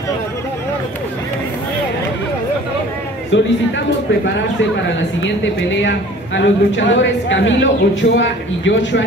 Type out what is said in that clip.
Solicitamos prepararse para la siguiente pelea a los luchadores Camilo Ochoa y Joshua.